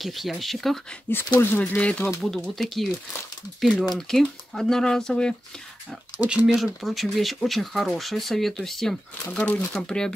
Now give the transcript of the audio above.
Ящиках. Использовать для этого буду вот такие пеленки одноразовые. Очень, между прочим, вещь очень хорошая. Советую всем огородникам приобрести.